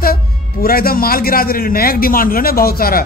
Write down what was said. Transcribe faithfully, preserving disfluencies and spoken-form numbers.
पूरा एकदम माल गिरा दे रही, नया डिमांड लो ने बहुत सारा।